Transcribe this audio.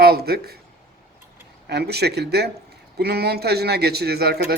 Aldık. Yani bu şekilde bunun montajına geçeceğiz arkadaşlar.